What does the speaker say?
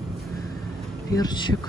Перчик.